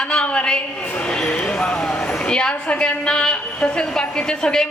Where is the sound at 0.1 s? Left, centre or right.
Centre.